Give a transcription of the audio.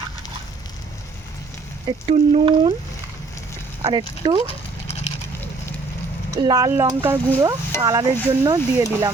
একটু নুন আর একটু লাল লঙ্কার গুঁড়ো কালারের জন্য দিয়ে দিলাম।